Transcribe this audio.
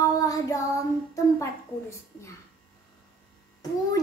Allah dalam tempat kudusnya.